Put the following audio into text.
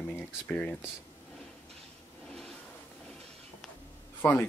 Experience. Finally.